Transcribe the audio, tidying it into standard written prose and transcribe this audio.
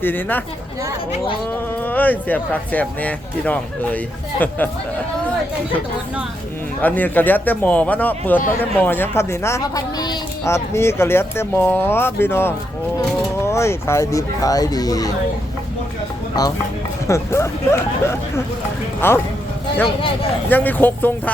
ทีนี้นะ โอ้ยแซ่บคักแซ่บแน่พี่น้องเอ๋ย โอ้ยใจโตนเนาะ อันนี้ก็เหลือแต่หมอวะเนาะเปิดตั้งแต่หมอยังครับนี่นะ หมอผัดหมี่ อาจมีก็เหลือแต่หมอพี่น้อง โอ้ยขายดิบขายดี เอา เอายังมีครกทรงท